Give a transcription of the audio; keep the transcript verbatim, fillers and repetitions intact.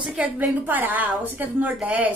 Você que é do Belém do Pará, você que é do Nordeste.